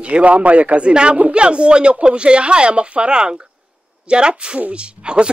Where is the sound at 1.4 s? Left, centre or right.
Right.